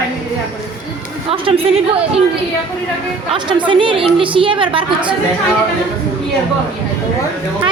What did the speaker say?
অষ্টম শ্রেণীর ইংলিশ ইয়ে এবার বার করছি।